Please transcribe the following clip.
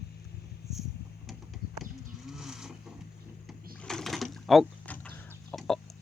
เอา